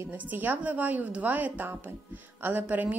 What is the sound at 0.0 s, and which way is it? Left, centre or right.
A woman's voice, right.